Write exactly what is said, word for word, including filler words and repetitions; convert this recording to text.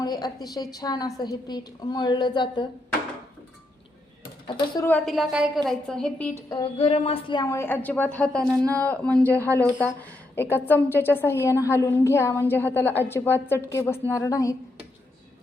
अतिशय छान असं हे पीठ मळलं जातं. आता सुरुवातीला काय करायचं, हे पीठ गरम असल्यामुळे अजिबात हातानं न म्हणजे हलवता एका चमच्याच्या साहाय्यानं हलवून घ्या, म्हणजे हाताला अजिबात चटके बसणार नाहीत.